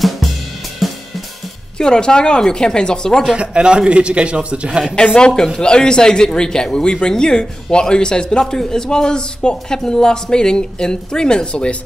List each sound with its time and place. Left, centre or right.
0.8 s cymbal: centre
1.8 s a man's voice: left
3.3 s speech: right
4.9 s a man's voice: left